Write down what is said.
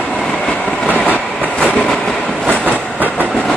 (no speech)